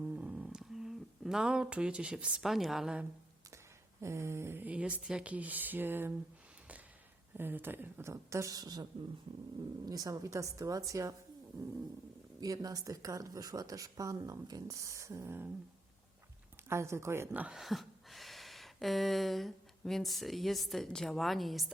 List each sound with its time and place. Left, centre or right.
0.0 s humming: centre
2.4 s a woman's voice: centre
4.0 s a woman's voice: right
4.6 s speech: centre
7.3 s a woman's voice: right
12.4 s speech: right
16.6 s a woman's voice: right
17.5 s a sound: centre